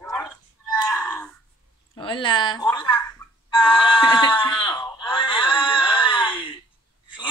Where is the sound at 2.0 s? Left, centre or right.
Centre.